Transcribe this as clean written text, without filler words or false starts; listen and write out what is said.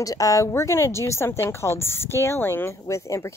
We're going to do something called scaling with Imbricate.